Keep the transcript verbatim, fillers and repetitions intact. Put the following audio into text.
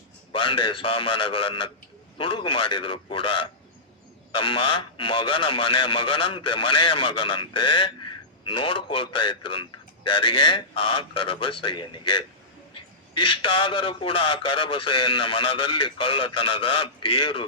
ಬಾಂಡೆ ಸಾಮಾನುಗಳನ್ನ ತುಡುಗು ಮಾಡಿದ್ರು ಕೂಡ ತಮ್ಮ ಮಗನ ಮನೆ ಮಗನಂತೆ, ಮನೆಯ ಮಗನಂತೆ ನೋಡ್ಕೊಳ್ತಾ ಇದ್ರಂತ. ಯಾರಿಗೆ? ಆ ಕರಬಸಯ್ಯನಿಗೆ. ಇಷ್ಟಾದರೂ ಕೂಡ ಆ ಕರಬಸಯ್ಯನ ಮನದಲ್ಲಿ ಕಳ್ಳತನದ ಬೇರು.